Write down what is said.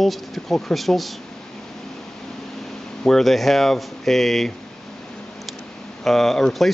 I think they're called crystals, where they have a replacement.